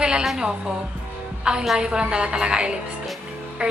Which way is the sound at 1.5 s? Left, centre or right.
Right.